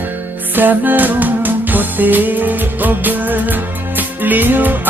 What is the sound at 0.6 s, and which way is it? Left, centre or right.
Music, right.